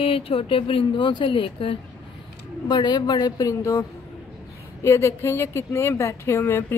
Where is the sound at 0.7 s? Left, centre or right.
Left.